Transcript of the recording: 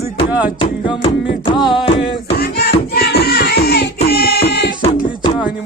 क्या चिंगम मिठाए। शक्ल चानि।